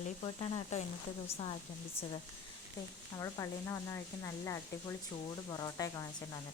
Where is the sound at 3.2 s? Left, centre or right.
Centre.